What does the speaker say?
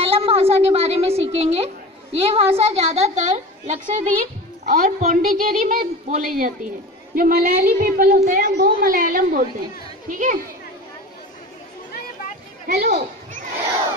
मलयालम भाषा के बारे में सीखेंगे। ये भाषा ज़्यादातर लक्षद्वीप और पौंडीचेरी में बोली जाती है। जो मलयाली पीपल होते हैं वो मलयालम बोलते हैं, ठीक है। हेलो।